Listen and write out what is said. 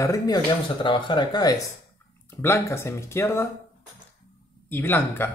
La rítmica que vamos a trabajar acá es blanca semiizquierda y blanca.